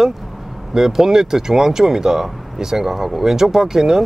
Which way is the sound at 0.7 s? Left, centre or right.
Centre.